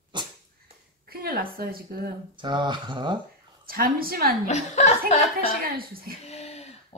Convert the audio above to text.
큰일 났어요, 지금. 자, 잠시만요. 생각할 시간을 주세요.